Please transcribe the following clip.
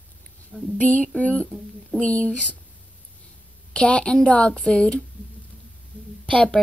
beetroot leaves, cat and dog food, pepper.